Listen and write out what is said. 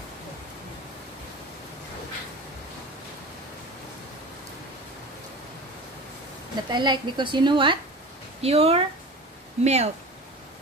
That I like because you know what? Pure milk.